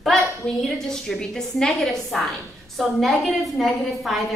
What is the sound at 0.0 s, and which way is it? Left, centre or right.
A woman's voice, centre.